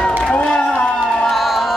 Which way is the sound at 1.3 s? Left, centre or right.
Centre.